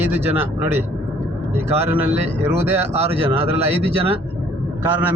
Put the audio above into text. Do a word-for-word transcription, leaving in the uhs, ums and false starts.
ಐದು ಜನ ನೋಡಿ, ಈ ಕಾರಿನಲ್ಲಿ ಇರುವುದೇ ಆರು ಜನ, ಅದರಲ್ಲಿ ಐದು ಜನ ಕಾರಿನ.